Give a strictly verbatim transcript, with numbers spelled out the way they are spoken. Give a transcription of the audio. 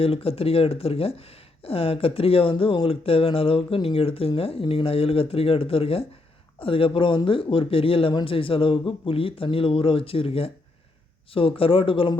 ஏழு கத்திரிக்காய் எடுத்திருக்கேன். கத்திரிக்காய் வந்து உங்களுக்கு தேவையான அளவுக்கு நீங்கள் எடுத்துக்கங்க. இன்றைக்கி நான் ஏழு கத்திரிக்காய் எடுத்திருக்கேன். அதுக்கப்புறம் வந்து ஒரு பெரிய லெமன் சைஸ் அளவுக்கு புளி தண்ணியில் ஊற வச்சுருக்கேன். ஸோ கருவாட்டு குழம்பு.